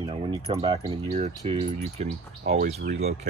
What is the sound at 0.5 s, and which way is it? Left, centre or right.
Speech, right.